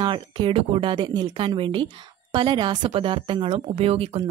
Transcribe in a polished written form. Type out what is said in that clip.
നാൾ കേടുകൂടാതെ നിൽക്കാൻ വേണ്ടി പല രാസപദാർത്ഥങ്ങളും ഉപയോഗിക്കുന്നു.